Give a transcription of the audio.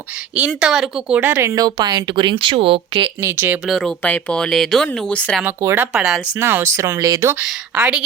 ఇంతవరకు కూడా రెండో పాయింట్ గురించి ఓకే, నీ జేబులో రూపాయి పోలేదు, నువ్వు శ్రమ కూడా పడాల్సిన అవసరం లేదు. అడిగి.